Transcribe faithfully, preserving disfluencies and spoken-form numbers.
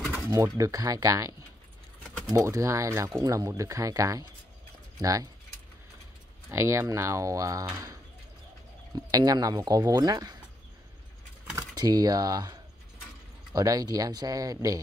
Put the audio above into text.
Một đực hai cái. Bộ thứ hai là cũng là một đực hai cái. Đấy. Anh em nào anh em nào mà có vốn á thì ở đây thì em sẽ để.